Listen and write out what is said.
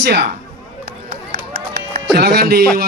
Silakan di.